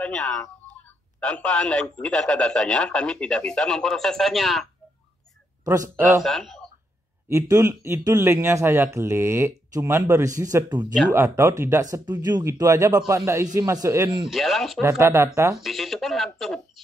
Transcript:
Tanpa Anda isi data-datanya, kami tidak bisa memproseskannya. Terus itu linknya saya klik, cuman berisi setuju atau tidak setuju gitu aja. Bapak ndak isi masukin ya langsung data-data. Di situ kan langsung.